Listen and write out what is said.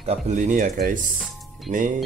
Kabel ini ya guys, ini.